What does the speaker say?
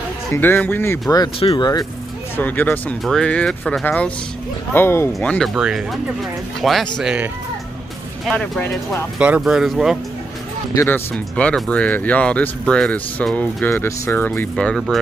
And then we need bread too, right? So get us some bread for the house. Oh, Wonder Bread. Wonder Bread. Classy. And butter bread as well. Butter bread as well. Get us some butter bread. You all, this bread is so good. This Sara Lee butter bread.